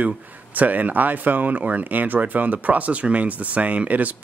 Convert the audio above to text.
To an iPhone or an Android phone, the process remains the same. It is